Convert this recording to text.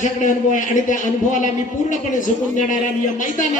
माझ्याकडे अनुभव आहे आणि त्या अनुभवाला मी पूर्णपणे झोकून देणार आणि या मैदानात.